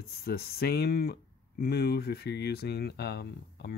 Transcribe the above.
It's the same move if you're using a